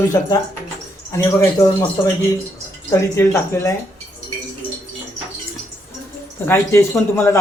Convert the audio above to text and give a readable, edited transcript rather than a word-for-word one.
शकता. आणि हे बघा, याच्यावर मस्तपैकी तरी तेल टाकलेलं आहे. तर काही टेस्ट पण तुम्हाला.